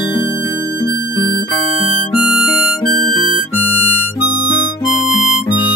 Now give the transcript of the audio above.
(no speech)